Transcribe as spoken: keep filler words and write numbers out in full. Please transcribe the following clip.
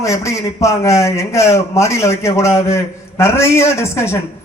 எப்படி நிப்பாங்க, எங்க மாடியில வைக்க கூடாது, நிறைய டிஸ்கஷன்.